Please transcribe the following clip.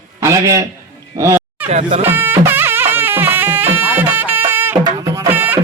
అలాగే. చేస్తాను.